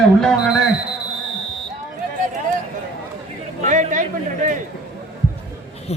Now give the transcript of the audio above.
உள்ள வாங்கண்ணே.